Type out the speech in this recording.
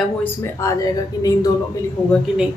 वो इसमें आ जाएगा कि नहीं, दोनों के लिए होगा कि नहीं।